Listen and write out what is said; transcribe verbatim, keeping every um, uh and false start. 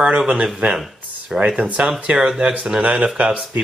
Part of an event, right? In some tarot decks, in the Nine of Cups, people